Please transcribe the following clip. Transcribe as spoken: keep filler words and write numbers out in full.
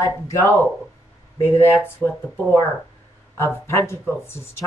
Let go. Maybe that's what the Four of Pentacles is talking.